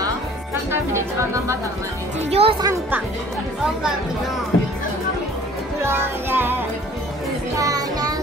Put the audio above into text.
3回目で一番頑張ったの何？授業参観。音楽のプロで。